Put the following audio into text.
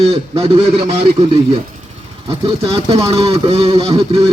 നടുവേദന മാറിക്കൊണ്ടിരിക്കുക. അത്ര ചാട്ടമാണ് വാഹനത്തിൽ.